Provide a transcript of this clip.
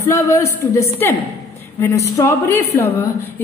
Flowers to the stem. When a strawberry flower